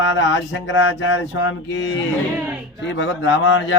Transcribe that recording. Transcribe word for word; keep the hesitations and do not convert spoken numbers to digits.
ఆదిశంకరాచార్య స్వామికి, శ్రీ భగవద్ రామానుజ.